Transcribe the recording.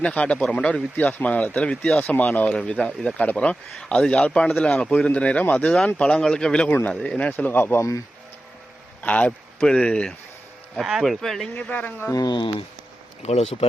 என்ன காட்ட போகிறோம்னா ஒரு வித்தியாசமான இடத்துல வித்தியாசமான ஒரு இதை காட்ட போகிறோம். அது யாழ்ப்பாணத்தில் நாங்கள் போயிருந்த நேரம் அதுதான் பழங்களுக்கு விலை கூடினது. என்ன சொல்லுங்க அப்போ? ஆப்பிள். ஆப்பிள் இங்க பாருங்க. இவ்வளோ சூப்பர்.